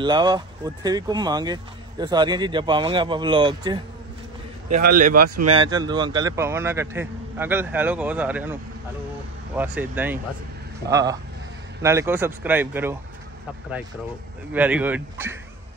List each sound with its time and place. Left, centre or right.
0.0 s speech: centre
4.6 s a man's voice: right
5.6 s speech: centre
9.6 s speech: centre
14.5 s speech: centre